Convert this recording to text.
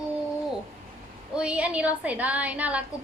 อุ๊ย อันนี้เราใส่ได้ น่ารักกรุบ